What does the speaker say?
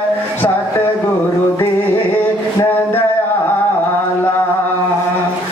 सतगुरु दीन दयाला।